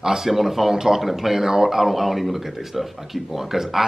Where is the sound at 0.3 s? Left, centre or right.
Centre.